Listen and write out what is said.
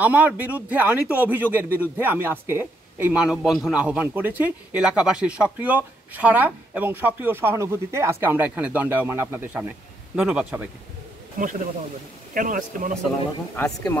আমার বিরুদ্ধে আনিত অভিযোগের বিরুদ্ধে আমি আজকে এই মানববন্ধন আহ্বান করেছি। এলাকাবাসীর সক্রিয় সাড়া এবং সক্রিয় সহানুভূতিতে আজকে আমরা এখানে দণ্ডায়মান আপনাদের সামনে। ধন্যবাদ সবাইকে। আমার সাথে কথা বলবেন কেন আজকে মানববন্ধন? আজকে।